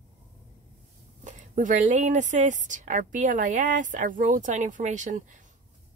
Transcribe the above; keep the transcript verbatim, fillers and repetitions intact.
We've our lane assist, our B L I S, our road sign information.